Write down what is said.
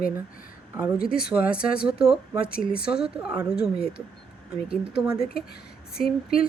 না। আরও যদি সয়া সস হতো বা চিলি সস হতো, আরও জমে যেত। আমি কিন্তু তোমাদেরকে সিম্পল।